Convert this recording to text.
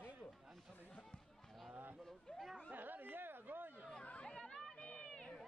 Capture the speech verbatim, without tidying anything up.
Ah. Dale, llega, coño.